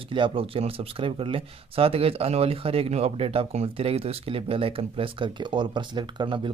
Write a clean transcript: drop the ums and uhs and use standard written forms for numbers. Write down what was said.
के लिए आप लोग चैनल सब्सक्राइब कर लें। साथ ही गाइस आने वाली हर एक न्यू अपडेट आपको मिलती रहेगी, तो इसके लिए bell icon press करके ऑल पर सेलेक्ट करना बिल्कुल।